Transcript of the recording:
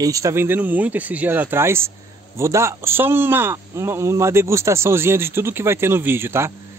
A gente tá vendendo muito esses dias atrás. Vou dar só uma degustaçãozinha de tudo que vai ter no vídeo, tá?